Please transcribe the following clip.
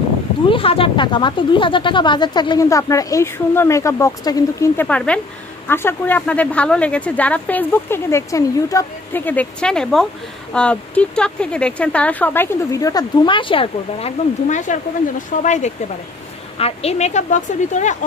2000 টাকা, মাত্র 2000 টাকা বাজেট থাকলে কিন্তু আপনারা এই সুন্দর মেকআপ বক্সটা কিন্তু কিনতে পারবেন। আশা করি আপনাদের ভালো লেগেছে। যারা ফেসবুক থেকে দেখছেন, ইউটিউব থেকে দেখছেন এবং টিকটক থেকে দেখছেন, তারা সবাই কিন্তু ভিডিওটা ধুমায় শেয়ার করবেন, একদম ধুমায় শেয়ার করবেন যেন সবাই দেখতে পারে। আর এই মেকআপ বক্সের ভিতরে